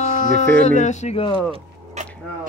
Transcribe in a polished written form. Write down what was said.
You feel me? There she go.